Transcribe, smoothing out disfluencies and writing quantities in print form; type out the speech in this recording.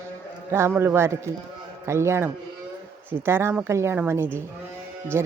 రాముల వారికి కళ్యాణం, సీతారామ కళ్యాణం అనేది.